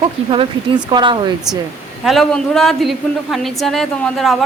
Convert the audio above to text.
কীভাবে ফিটিংস করা হয়েছে। হ্যালো বন্ধুরা, দিলীপ কুণ্ডু ফার্নিচারে তোমাদের আবার।